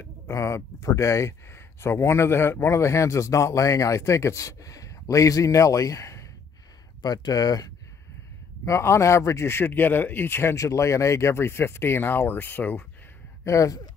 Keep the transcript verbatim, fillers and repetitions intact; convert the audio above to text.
uh, per day. So one of the one of the hens is not laying. I think it's Lazy Nellie, but uh, on average, you should get a, each hen should lay an egg every fifteen hours. So uh,